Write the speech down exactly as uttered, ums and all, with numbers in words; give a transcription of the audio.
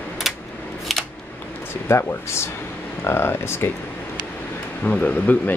Let's see if that works. Uh, escape. I'm gonna go to the boot menu.